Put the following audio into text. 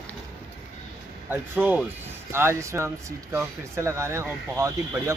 अल्ट्रोज। आज इसमें हम सीट कवर फिर से लगा रहे हैं और बहुत ही बढ़िया।